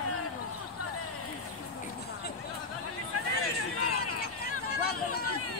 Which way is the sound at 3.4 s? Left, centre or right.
Left.